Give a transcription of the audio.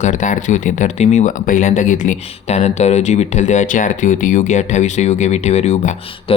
करता आरती होती, तर ती मी पहिल्यांदा घेतली. त्यानंतर जी विठ्ठल देवाची आरती होती, युगे 28 युगे विटेवरी उभा, तर.